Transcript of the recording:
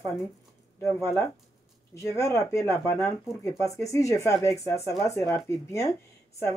Famille. Donc voilà, je vais râper la banane parce que si je fais avec ça, ça va se râper bien. Ça.